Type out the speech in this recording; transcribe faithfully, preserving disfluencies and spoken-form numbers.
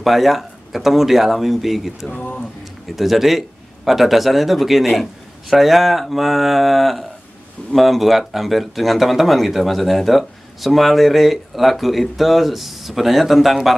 Supaya ketemu di alam mimpi gitu. Oh. Itu jadi pada dasarnya itu begini. Saya me- membuat hampir dengan teman-teman gitu, maksudnya itu semua lirik lagu itu sebenarnya tentang para.